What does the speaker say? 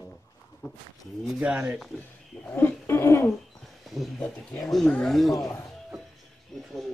You got it. You got the camera. Which one?